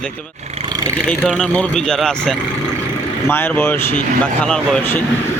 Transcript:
দেখতে পাচ্ছেন এই যে এই ধরনের মুরব্বী যারা আছেন, মায়ের বয়সী বা খালার বয়সী,